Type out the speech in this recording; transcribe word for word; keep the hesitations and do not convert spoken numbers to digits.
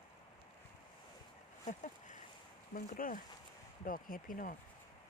มึงก็ด้วยดอกเห็ดพี่น้อง